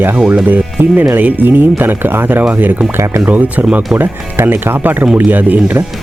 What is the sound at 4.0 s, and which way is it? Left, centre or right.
Speech, right.